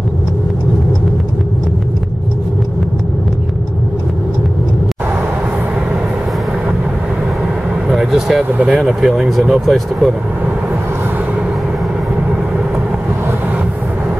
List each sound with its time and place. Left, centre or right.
7.9 s vehicle: centre
8.5 s speech: right
8.7 s speech: centre